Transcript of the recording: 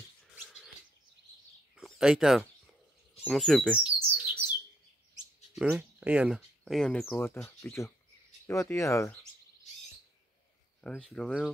Ahí está, como siempre. ¿Ves? Ahí anda el cobata, picho. Se va a tirar ahora. A ver si lo veo.